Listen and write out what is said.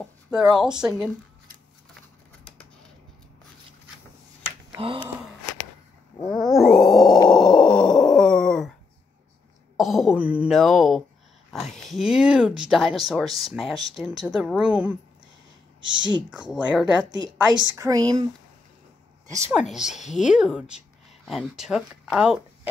They're all singing. Roar! Oh no! A huge dinosaur smashed into the room. She glared at the ice cream. This one is huge, and took out